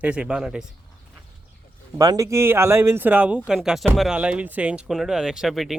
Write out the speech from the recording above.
వేసి బాగా వేసి. బండికి అలాయ్ వీల్స్ రావు, కానీ customer alloy wheels చేయించుకున్నాడు, అది ఎక్స్ట్రా ఫిట్టింగ్.